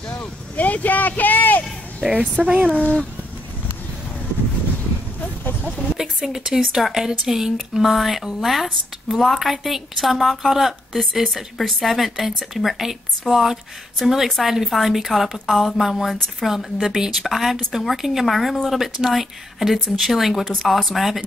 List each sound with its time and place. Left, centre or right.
0.2 s vehicle: left
2.1 s a woman's voice: right
5.7 s a woman's voice: centre